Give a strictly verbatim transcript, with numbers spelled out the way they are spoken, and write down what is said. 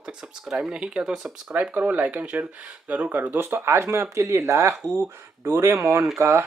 तक सब्सक्राइब नहीं किया तो सब्सक्राइब करो, like and share जरूर करो। दोस्तों आज मैं आपके लिए लाया हूँ डोरेमोन का।